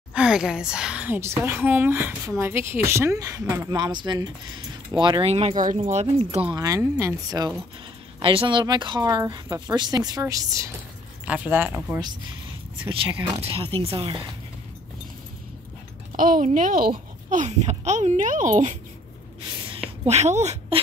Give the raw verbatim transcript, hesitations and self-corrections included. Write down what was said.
All right, guys, I just got home from my vacation. My mom's been watering my garden while I've been gone, and so I just unloaded my car. But first things first, after that, of course, let's go check out how things are. Oh no, oh no, oh no. Well,